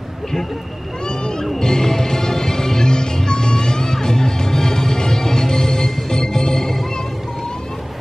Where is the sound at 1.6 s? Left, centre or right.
Centre.